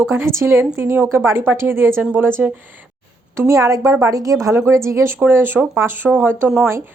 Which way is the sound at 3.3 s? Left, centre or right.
Right.